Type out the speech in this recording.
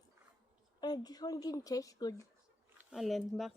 This one didn't taste good. Alin? Bakit?